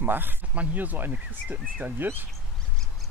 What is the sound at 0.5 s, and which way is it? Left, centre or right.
Speech, right.